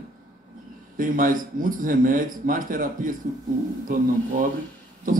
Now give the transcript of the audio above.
Tem mais muitos remédios, mais terapias que o plano não cobre. Estou